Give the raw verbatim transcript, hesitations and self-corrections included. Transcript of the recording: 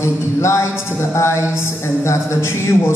A delight to the eyes, and that the tree was.